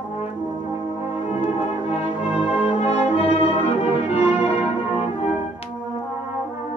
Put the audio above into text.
(no speech)